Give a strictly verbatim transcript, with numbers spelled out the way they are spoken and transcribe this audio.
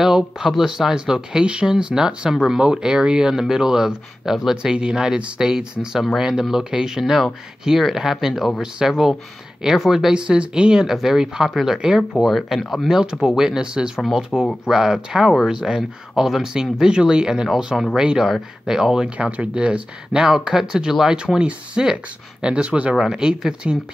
Well-publicized locations, not some remote area in the middle of, of, let's say, the United States in some random location. No, here it happened over several Air Force bases and a very popular airport, and multiple witnesses from multiple uh, towers, and all of them seen visually and then also on radar. They all encountered this. Now, cut to July twenty-sixth, and this was around eight fifteen.